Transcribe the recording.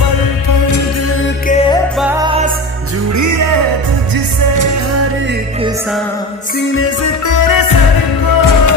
पल पल दिल के पास जुड़ी रहे तुझसे हर एक सांस, सीने से तेरे सर को।